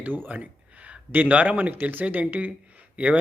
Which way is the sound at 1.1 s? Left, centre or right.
Right.